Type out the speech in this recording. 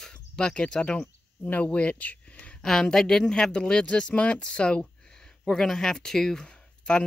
buckets. I don't know which. They didn't have the lids this month, so we're going to have to find